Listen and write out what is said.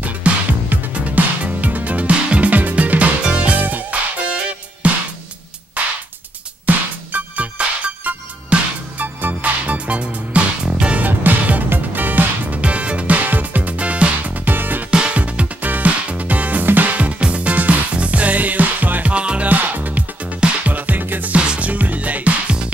You say you'll try harder, but I think it's just too late.